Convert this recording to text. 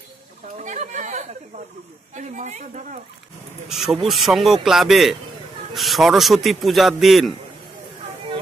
সবুজ সংঘ ক্লাবে সরস্বতী পূজার দিন।